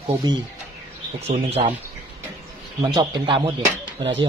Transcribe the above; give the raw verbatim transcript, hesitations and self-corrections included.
โกบี หกศูนย์หนึ่งสาม มันชอบเป็นตามดอยู่เวลาเชื่อม